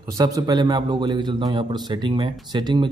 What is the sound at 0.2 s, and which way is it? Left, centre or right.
A man's voice, centre.